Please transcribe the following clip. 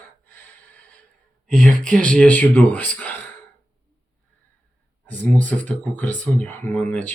Яке ж я чудовисько. Змусив таку красуню мене.